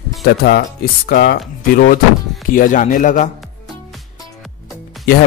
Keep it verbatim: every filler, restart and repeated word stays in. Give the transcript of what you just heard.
तथा इसका विरोध किया जाने लगा। यह।